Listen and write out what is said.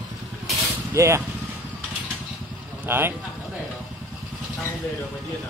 Yeah. Đấy. Không đề được mày điên à?